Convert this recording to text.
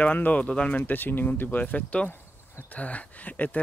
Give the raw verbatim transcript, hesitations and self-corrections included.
Grabando totalmente sin ningún tipo de efecto. Esta, este